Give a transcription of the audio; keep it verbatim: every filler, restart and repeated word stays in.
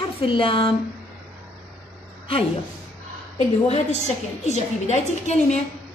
حرف اللام هيا اللي هو هذا الشكل اجى في بداية الكلمة.